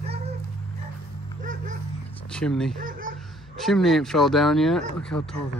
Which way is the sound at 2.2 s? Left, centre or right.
Centre.